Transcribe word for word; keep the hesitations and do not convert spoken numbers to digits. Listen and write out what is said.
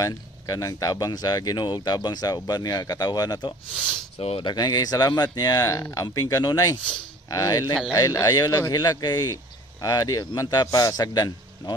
Kanang tabang sa Ginoo ug tabang sa uban nga katawhan na to. So daghan kay salamat niya, amping kanunay. Ah, Mm, ay, ay, ayaw lang hilak kay ah, di man ta pa sagdan, no.